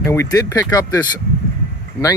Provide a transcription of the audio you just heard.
And we did pick up this